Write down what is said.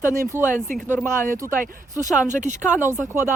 Ten influencing normalnie tutaj słyszałam, że jakiś kanał zakłada.